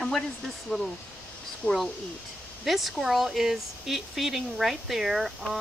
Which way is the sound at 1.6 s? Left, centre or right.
Left.